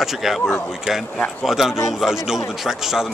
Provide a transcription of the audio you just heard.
Patrick out wherever we can, but I don't do all those northern tracks, southern.